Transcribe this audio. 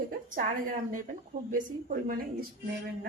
থেকে 4 গ্রাম নেবেন, খুব বেশি পরিমাণে ইস্ট নেবেন না।